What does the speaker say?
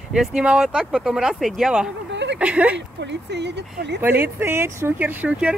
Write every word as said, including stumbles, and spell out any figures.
Я снимала так, потом раз и дело. Полиция едет, полиция. Полиция едет, шухер, шухер.